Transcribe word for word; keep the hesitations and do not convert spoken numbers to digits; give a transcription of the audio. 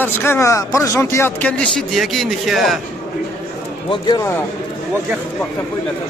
رزقي présenter كان les C D كاينك. وكي وكي خدمة تاخوينا.